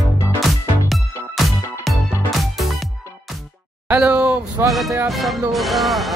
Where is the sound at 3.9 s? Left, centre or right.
Right.